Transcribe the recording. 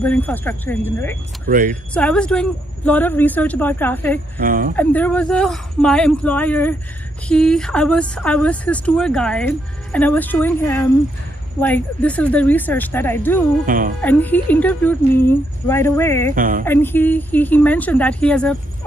Infrastructure engineering. Right. So I was doing a lot of research about traffic, and there was my employer, I was his tour guide, and I was showing him like, this is the research that I do, and he interviewed me right away, and he mentioned that he has a